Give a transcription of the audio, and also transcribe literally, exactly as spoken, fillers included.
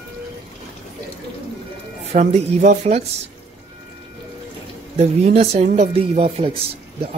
From the Evaflex, the venous end of the Evaflex, the